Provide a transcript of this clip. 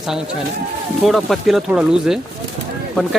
छान आहे. थोडा पत्तीला थोडा लूज आहे, पण काय.